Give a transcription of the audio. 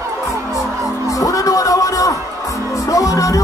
You know the one, the one.